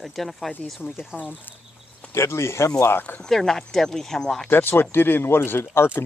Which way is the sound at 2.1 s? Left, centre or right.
Left.